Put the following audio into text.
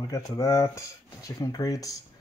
We'll get to that. Chicken crates.